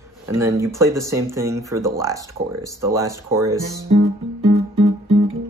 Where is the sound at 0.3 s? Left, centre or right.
Centre.